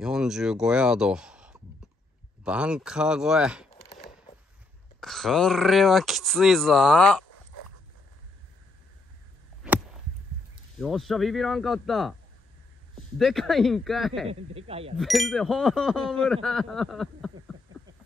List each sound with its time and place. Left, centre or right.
0.0 s speech: centre
3.7 s a sound: left
5.0 s speech: centre
9.6 s a sound: centre
10.8 s speech: centre
13.2 s speech: centre
14.2 s speech: centre
15.0 s speech: centre